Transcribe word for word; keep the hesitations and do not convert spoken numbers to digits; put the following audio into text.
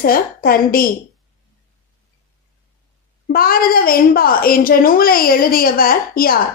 தண்டி. பாரத வெண்பா என்ற நூலை எழுதியவர் யார்?